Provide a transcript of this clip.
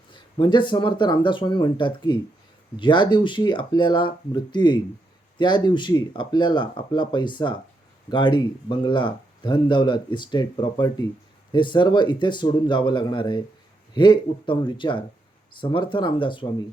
म्हणजेच समर्थ रामदास स्वामी म्हणतात की ज्या दिवशी आपल्याला मृत्यू येईल त्या दिवशी आपल्याला आपला पैसा, गाडी, बंगला, धन दौलत, इस्टेट, प्रॉपर्टी हे सर्व इथेच सोडून जावं लागणार आहे. हे उत्तम विचार समर्थ रामदास स्वामी.